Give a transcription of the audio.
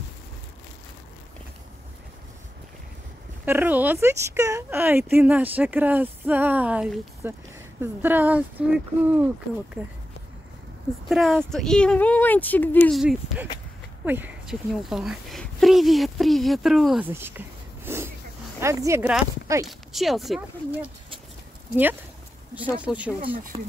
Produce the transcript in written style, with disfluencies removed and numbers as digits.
Розочка, ай, ты наша красавица. Здравствуй, куколка. Здравствуй. И Мончик бежит. Ой, чуть не упала. Привет, привет, Розочка. А где граф? Ай, Челси. Графа нет. Нет? Что случилось?